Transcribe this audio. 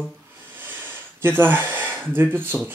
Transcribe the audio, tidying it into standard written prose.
Где-то 2500.